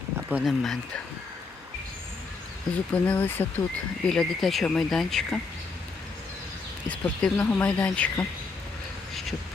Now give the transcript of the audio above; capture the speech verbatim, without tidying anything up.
Абонемент. Зупинилися тут біля дитячого майданчика і спортивного майданчика, щоб